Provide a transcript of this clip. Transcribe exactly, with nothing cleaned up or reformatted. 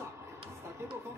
Z takiego